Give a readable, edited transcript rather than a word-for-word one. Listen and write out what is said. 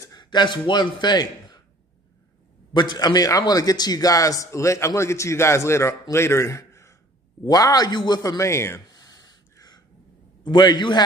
That's one thing. But I mean, I'm going to get to you guys. I'm going to get to you guys later. Why are you with a man where you have